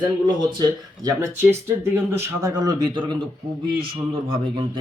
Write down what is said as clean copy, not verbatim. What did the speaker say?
ডিজাইনগুলো হচ্ছে যে আপনার চেস্টের দিকে কিন্তু সাদা কালোর ভিতরে কিন্তু খুবই সুন্দরভাবে কিন্তু।